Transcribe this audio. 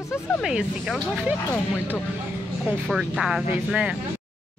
Pessoas são meio assim, que elas não ficam muito confortáveis, né?